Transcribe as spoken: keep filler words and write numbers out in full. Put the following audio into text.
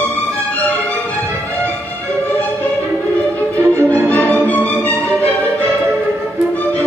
(no speech)